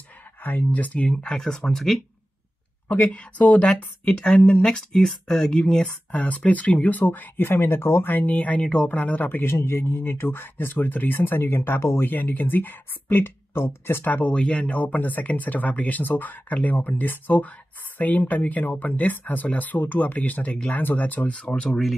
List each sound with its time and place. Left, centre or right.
0.4 s speech: left
1.3 s speech: left
1.6 s speech: centre
3.0 s speech: left; by 5.8 s centre
5.8 s speech: left
8.1 s speech: left
9.4 s speech: left
12.3 s speech: left
14.0 s speech: left
14.3 s speech: left